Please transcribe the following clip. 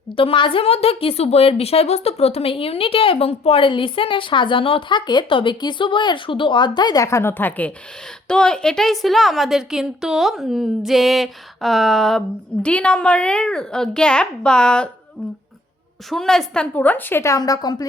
তো মাঝে মধ্যে কিছু বইয়ের বিষয়বস্তু প্রথমে ইউনিটে এবং পরে লেসনে সাজানো থাকে, তবে কিছু বইয়ের শুধু অধ্যায় দেখানো থাকে। তো এটাই ছিল আমাদের কিন্তু যে ডি নম্বরের গ্যাপ বা শূন্যস্থান পূরণ, সেটা আমরা কমপ্লিট।